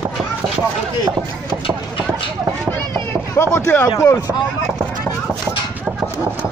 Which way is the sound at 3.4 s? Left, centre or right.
Left.